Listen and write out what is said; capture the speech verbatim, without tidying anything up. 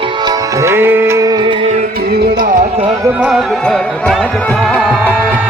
હે દીવડા ઝગમગ ઝગમગ થાય.